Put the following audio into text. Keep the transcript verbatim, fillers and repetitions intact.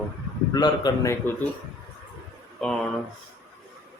Blur કરી નાખ્યું હતું, પણ.